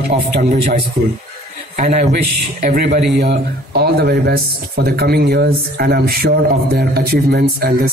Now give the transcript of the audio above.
Of Tonbridge High School. And I wish everybody here all the very best for the coming years, and I'm sure of their achievements and their